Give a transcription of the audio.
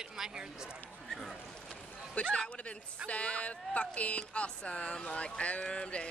My hair this time. Which that would have been so fucking awesome. Like, OMG.